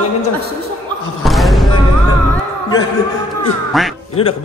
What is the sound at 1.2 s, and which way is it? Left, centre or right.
Music, centre.